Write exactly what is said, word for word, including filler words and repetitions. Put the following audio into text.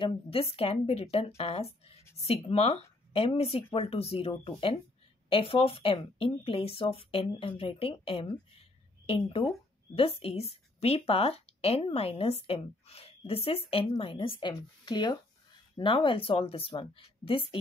This can be written as sigma m is equal to zero to n f of m, in place of n I am writing m, into this is b power n minus m. This is n minus m. Clear? Now I'll solve this one. This